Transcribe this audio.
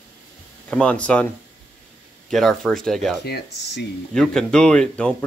Come on, son. Get our first egg out. I can't see. You can do it. Don't.